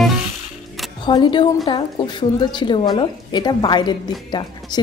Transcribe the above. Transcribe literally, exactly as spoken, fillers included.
Holiday হোমটা খুব সুন্দর ছিল বলো। এটা বাইরের দিকটা। সে।